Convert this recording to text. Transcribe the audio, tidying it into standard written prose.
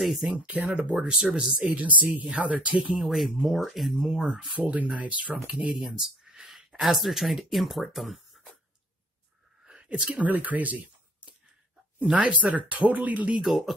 Thing, Canada Border Services Agency, how they're taking away more and more folding knives from Canadians as they're trying to import them. It's getting really crazy. Knives that are totally legal.